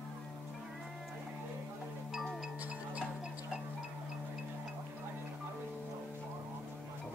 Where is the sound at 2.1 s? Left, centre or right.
Centre.